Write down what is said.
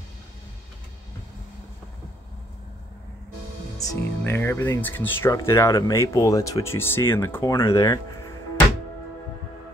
You can see in there, everything's constructed out of maple. That's what you see in the corner there.